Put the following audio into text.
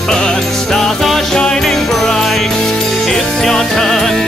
Burn, stars are shining bright. It's your turn.